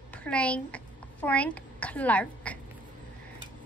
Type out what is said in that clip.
Frank Clark.